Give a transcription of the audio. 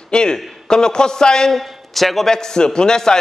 1. 그러면 코사인 제곱 x 분의 사인.